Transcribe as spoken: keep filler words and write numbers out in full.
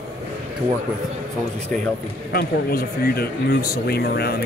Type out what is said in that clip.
to work with as long as we stay healthy. How important was it for you to move Salim around?